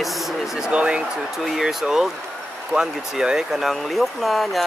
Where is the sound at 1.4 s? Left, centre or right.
Centre.